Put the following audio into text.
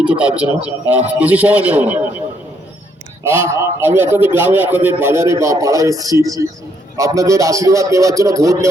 তার জন্য বেশি সময় নেব না। আমি আপনাদের গ্রামে, আপনাদের বাজারে বা পাড়ায় এসেছি আপনাদের আশীর্বাদ নেওয়ার জন্য, ভোট নেওয়ার।